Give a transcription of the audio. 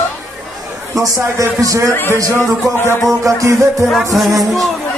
Não sai beijando qualquer boca que vê pela frente.